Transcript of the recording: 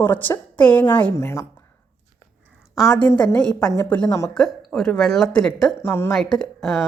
കുറച്ച് തേങ്ങായും വേണം. ആദ്യം തന്നെ ഈ പഞ്ഞപ്പുല്ല് നമുക്ക് ഒരു വെള്ളത്തിലിട്ട് നന്നായിട്ട്